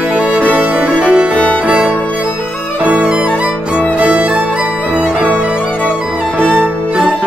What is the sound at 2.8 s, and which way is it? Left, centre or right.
Music, right.